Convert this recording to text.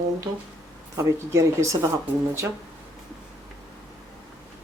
Oldu. Tabii ki gerekirse daha kullanacağım.